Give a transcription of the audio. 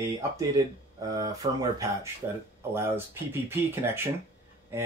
A updated firmware patch that allows PPP connection.